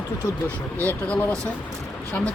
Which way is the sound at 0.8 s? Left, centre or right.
Centre.